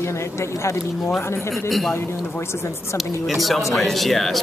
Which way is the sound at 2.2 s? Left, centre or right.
Left.